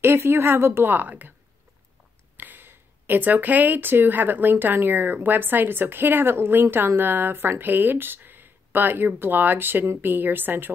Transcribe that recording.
If you have a blog, it's okay to have it linked on your website. It's okay to have it linked on the front page, but your blog shouldn't be your central